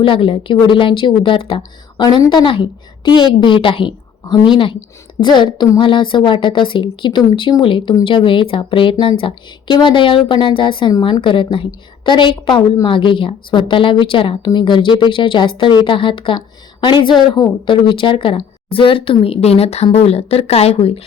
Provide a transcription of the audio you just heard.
लागलं की वडिलांची उदारता अनंत नाही, ती एक भेट आहे, हमी नाही. जर तुम्हाला असं वाटत असेल की तुमची मुले तुमच्या वेळेचा, प्रयत्नांचा किंवा दयाळूपणाचा सन्मान करत नाही, तर एक पाऊल मागे घ्या. स्वतःला विचारा, तुम्ही गरजेपेक्षा जास्त देत आहात का? आणि जर हो, तर विचार करा, जर तुम्ही देणं थांबवलं तर काय होईल?